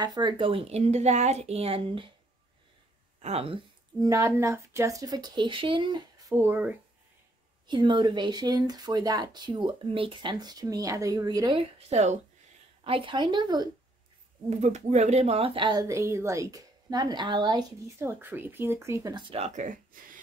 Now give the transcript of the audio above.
Effort going into that and not enough justification for his motivations for that to make sense to me as a reader. So I kind of wrote him off as a, like, not an ally, because he's still a creep. He's a creep and a stalker.